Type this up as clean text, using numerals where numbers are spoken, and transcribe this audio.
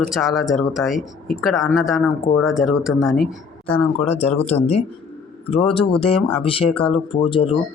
చాలా జరుగుతాయి. ఇక్కడ అన్నదానం కూడా జరుగుతుందని దానం కూడా జరుగుతుంది. రోజు ఉదయం అభిషేకాలు, పూజలు.